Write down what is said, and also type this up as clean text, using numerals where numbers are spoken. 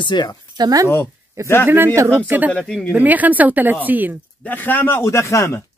سعر. تمام. افرد لنا انت الروب كده ب 135. ده خامة وده خامة.